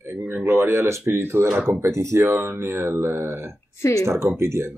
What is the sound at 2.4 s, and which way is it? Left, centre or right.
Speech, right.